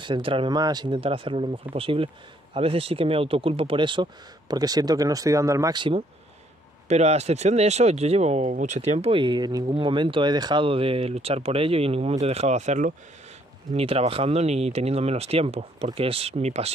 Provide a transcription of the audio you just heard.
Centrarme más, intentar hacerlo lo mejor posible. A veces sí que me autoculpo por eso, porque siento que no estoy dando al máximo. Pero a excepción de eso, yo llevo mucho tiempo y en ningún momento he dejado de luchar por ello y en ningún momento he dejado de hacerlo, ni trabajando ni teniendo menos tiempo, porque es mi pasión.